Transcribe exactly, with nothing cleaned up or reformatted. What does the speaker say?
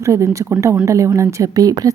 ఆశీర్వదించకుండా ఉండలేవునని చెప్పి.